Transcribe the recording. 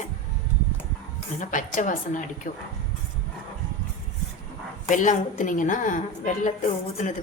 நல்லா பச்சை வாசனை அடிக்கும். வெல்லம் ஊற்றுனீங்கன்னா வெல்லத்தை ஊற்றுனதுக்கு.